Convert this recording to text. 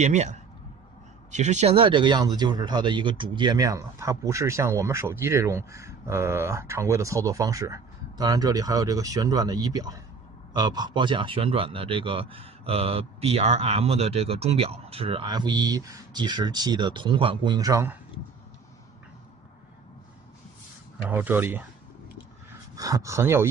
界面。其实现在这个样子就是它的一个主界面了，它不是像我们手机这种常规的操作方式。当然这里还有这个旋转的仪表，抱歉啊，旋转的这个BRM 的这个钟表是 F1 计时器的同款供应商。然后这里很有。